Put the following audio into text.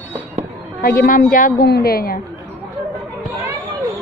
Lagi mam jagung dianya.